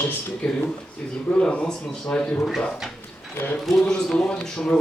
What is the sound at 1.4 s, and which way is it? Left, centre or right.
Speech, centre.